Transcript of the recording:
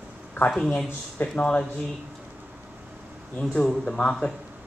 Cutting edge technology into the market.